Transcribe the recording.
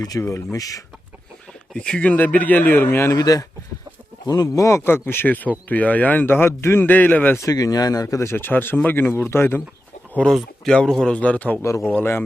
Civciv ölmüş. 2 günde bir geliyorum yani, bir de bunu muhakkak bir şey soktu ya. Yani daha dün değil evvelsi gün yani arkadaşlar, çarşamba günü buradaydım. Horoz, yavru horozları, tavukları kovalayan.